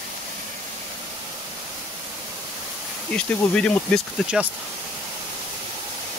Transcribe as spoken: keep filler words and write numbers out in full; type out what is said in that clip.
И ще го видим от ниската част.